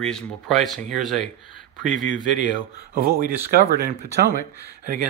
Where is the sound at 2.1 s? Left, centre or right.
Left.